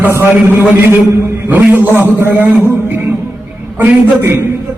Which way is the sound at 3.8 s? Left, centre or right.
Right.